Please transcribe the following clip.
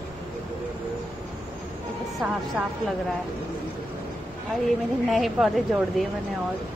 तो साफ साफ लग रहा है। और ये मैंने नए पौधे जोड़ दिए मैंने और।